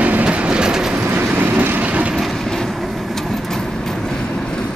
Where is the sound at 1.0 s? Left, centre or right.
Right.